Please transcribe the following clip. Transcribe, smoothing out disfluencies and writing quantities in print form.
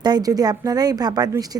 তাই যদি আপনারা এই ভাপা মিষ্টি